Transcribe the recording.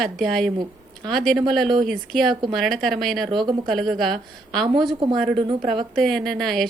అధ్యాయము. ఆ దినములలో హిజ్కియాకు మరణకరమైన రోగము కలుగగా ఆమోజు కుమారుడును ప్రవక్తయైన.